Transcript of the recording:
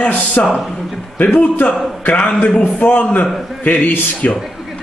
Essa! Le butta! Grande Buffon! Che rischio!